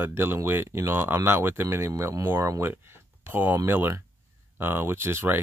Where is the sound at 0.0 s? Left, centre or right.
Right.